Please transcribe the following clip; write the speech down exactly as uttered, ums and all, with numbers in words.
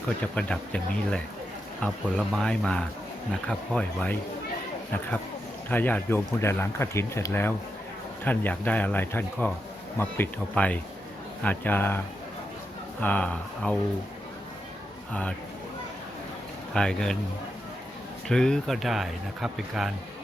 ก็จะประดับอย่างนี้แหละ เอาผลไม้มานะครับห้อยไว้ นะครับ ถ้าญาติโยมคนใดหลังกฐินเสร็จแล้ว ท่านอยากได้อะไรท่านก็มาปิดเอาไป อาจจะ อาเอา อา จ่ายเงิน ซื้อก็ได้นะครับ เป็นการ